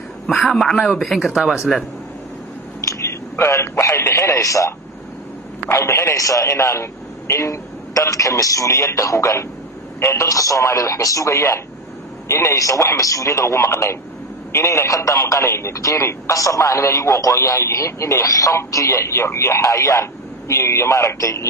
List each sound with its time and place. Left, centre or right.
0.5 s speech: centre
2.9 s a sound: left
4.0 s speech: left
5.7 s a man's voice: left
10.2 s speech: left